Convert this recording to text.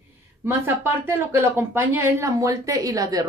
Más aparte, lo que lo acompaña es la muerte y la derrota.